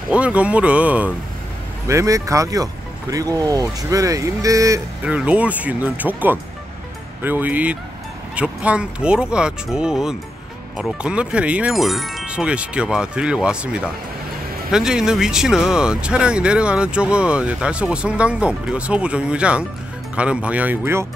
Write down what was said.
오늘 건물은 매매 가격, 그리고 주변에 임대를 놓을 수 있는 조건, 그리고 이 접한 도로가 좋은 바로 건너편의 이 매물 소개시켜 봐 드리려고 왔습니다. 현재 있는 위치는 차량이 내려가는 쪽은 달서구 성당동 그리고 서부정류장 가는 방향이고요.